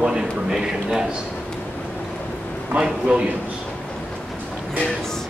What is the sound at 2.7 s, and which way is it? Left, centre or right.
Speech, right.